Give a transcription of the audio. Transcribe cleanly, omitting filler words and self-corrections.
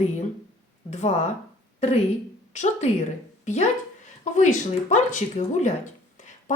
1, 2, 3, 4, 5. Вийшли пальчики гулять.